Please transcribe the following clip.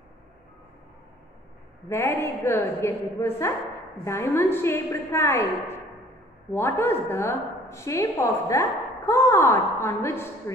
Very good. Yes, it was a diamond shaped kite. What was the shape of the cot on which